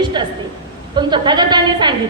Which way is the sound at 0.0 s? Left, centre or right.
Centre.